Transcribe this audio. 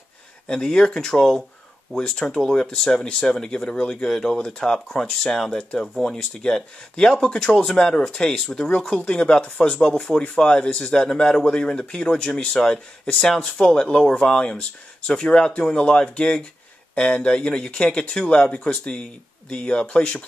And the ear control was turned all the way up to 77 to give it a really good over-the-top crunch sound that Vaughan used to get. The output control is a matter of taste. But the real cool thing about the Fuzzbubble 45 is that no matter whether you're in the Pete or Jimmy side, it sounds full at lower volumes. So if you're out doing a live gig and you know you can't get too loud because the place you're